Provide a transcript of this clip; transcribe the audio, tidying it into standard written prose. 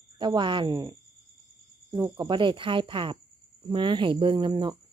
แต่ว่านกก็บ่ได้ถ่ายภาพมาให้เบิ่งนำเนาะ